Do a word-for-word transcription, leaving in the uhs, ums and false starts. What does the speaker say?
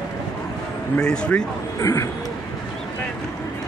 Main Street.